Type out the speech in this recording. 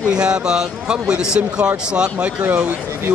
We have probably the SIM card slot, micro